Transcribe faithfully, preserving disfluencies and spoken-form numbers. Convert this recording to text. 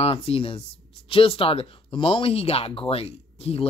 Cena's just started. The moment he got great, he left.